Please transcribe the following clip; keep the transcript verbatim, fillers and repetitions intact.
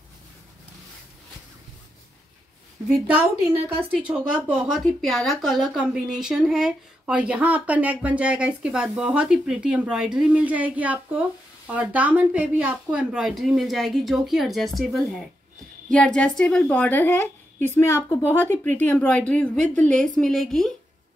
Without inner का stitch होगा। बहुत ही प्यारा कलर कॉम्बिनेशन है और यहाँ आपका नेक बन जाएगा। इसके बाद बहुत ही प्रिटी एम्ब्रॉयडरी मिल जाएगी आपको और दामन पे भी आपको एम्ब्रॉयडरी मिल जाएगी जो कि एडजस्टेबल है। ये एडजस्टेबल बॉर्डर है, इसमें आपको बहुत ही pretty embroidery with less मिलेगी।